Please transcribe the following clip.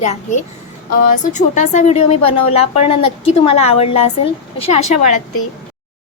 आहे. सो छोटासा व्हिडिओ मी बनवला, पण नक्की तुम्हाला आवडला असेल अशी आशा बाळगते.